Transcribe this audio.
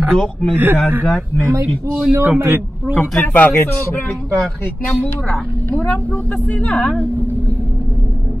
Bundok, may dagat, may beach. Puno, may prutas Complete package. Na sobrang Complete package. Na mura. Mura ang prutas nila, ah.